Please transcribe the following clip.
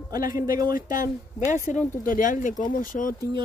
Hola gente, ¿cómo están? Voy a hacer un tutorial de cómo yo tiño.